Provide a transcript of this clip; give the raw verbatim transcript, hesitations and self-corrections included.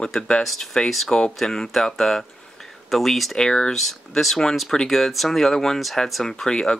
with the best face sculpt and without the the least errors. This one's pretty good. Some of the other ones had some pretty ugly